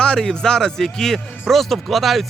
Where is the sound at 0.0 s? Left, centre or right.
Centre.